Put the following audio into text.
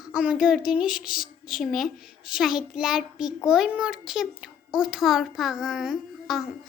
Amma gördüyünüz kimi şəhidlər bir qoymur ki, o torpağın alın.